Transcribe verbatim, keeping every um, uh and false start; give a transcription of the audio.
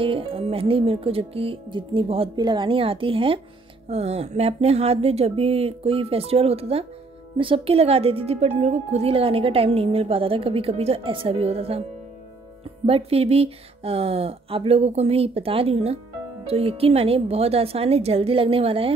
मेहंदी मेरे को जबकि जितनी बहुत भी लगानी आती है, आ, मैं अपने हाथ में जब भी कोई फेस्टिवल होता था मैं सबके लगा देती थी, बट मेरे को खुद ही लगाने का टाइम नहीं मिल पाता था, कभी कभी तो ऐसा भी होता था। बट फिर भी आ, आप लोगों को मैं ये बता रही हूँ ना, तो यकीन मानिए बहुत आसान है, जल्दी लगने वाला है।